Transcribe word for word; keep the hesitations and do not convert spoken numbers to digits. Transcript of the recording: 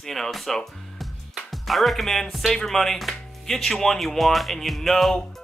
You know, so I recommend save your money, get you one you want, and you know.